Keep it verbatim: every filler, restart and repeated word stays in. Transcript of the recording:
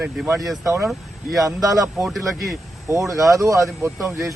Demand చేస్తా ఉన్నాను. ఈ అందాల పోటీలకి పోడు కాదు, అది మొత్తం చేసి.